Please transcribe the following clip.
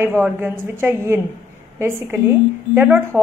Organs which are yin. Basically, they are not.